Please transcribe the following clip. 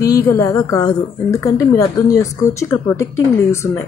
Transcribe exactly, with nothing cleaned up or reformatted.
తీగలాగా కాదు. ఎందుకంటే మీరు అర్థం చేసుకోవచ్చు, ఇక్కడ ప్రొటెక్టింగ్ లీవ్స్ ఉన్నాయి.